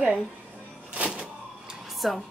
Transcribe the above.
Okay. So.